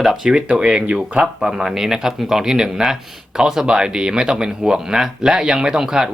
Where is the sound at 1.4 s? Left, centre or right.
Centre.